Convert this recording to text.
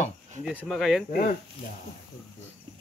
Inji semak kayan ti.